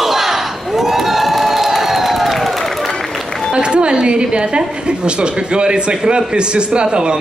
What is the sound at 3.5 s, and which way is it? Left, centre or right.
A woman's voice, right.